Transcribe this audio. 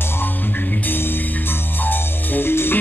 (no speech)